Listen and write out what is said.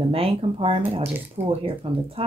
The main compartment, I'll just pull here from the top.